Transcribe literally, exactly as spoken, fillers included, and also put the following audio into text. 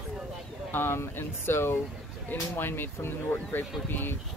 Um, and so any wine made from the Norton grape would be